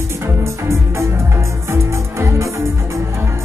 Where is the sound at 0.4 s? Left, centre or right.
Right.